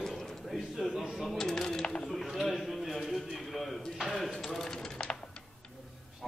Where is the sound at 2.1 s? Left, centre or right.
Centre.